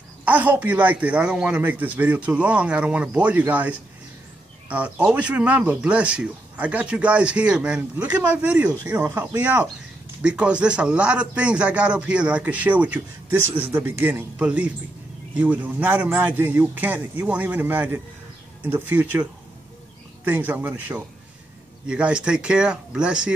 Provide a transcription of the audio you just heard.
I hope you liked it. I don't want to make this video too long. I don't want to bore you guys. Always remember, bless you. I got you guys here, man. Look at my videos, help me out. Because there's a lot of things I got up here that I could share with you. This is the beginning, believe me. You would not imagine, you can't, you won't even imagine in the future things I'm going to show. You guys take care. Bless you.